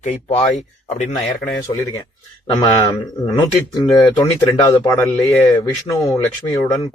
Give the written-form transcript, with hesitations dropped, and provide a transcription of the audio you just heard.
கைப்பாய் அப்படின்னு நான் ஏற்கனவே சொல்லியிருக்கேன். நம்ம 192வது பாடல்லையே விஷ்ணு லக்ஷ்மியுடன்